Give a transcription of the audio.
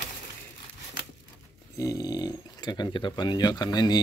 Ini akan kita panen juga karena ini.